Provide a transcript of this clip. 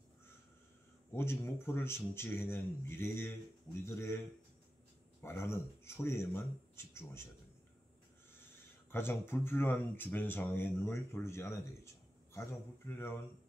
오직 목표를 성취해낸 미래의 우리들의 말하는 소리에만 집중하셔야 됩니다. 가장 불필요한 주변 상황에 눈을 돌리지 않아야 되겠죠. 가장 불필요한